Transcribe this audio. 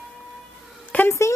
Come see.